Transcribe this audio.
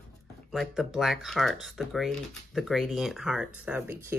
Like the black hearts, the gradient hearts, that would be cute.